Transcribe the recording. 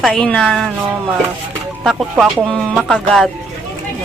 Kainan, no, takot po akong makagat.